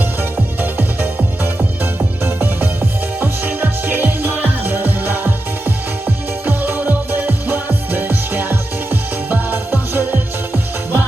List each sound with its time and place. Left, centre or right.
0.2 s music: right